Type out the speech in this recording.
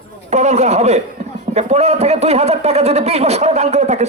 প্রদান করা হবে। 15 থেকে 2000 টাকা যদি 20 বছর দান করে থাকে।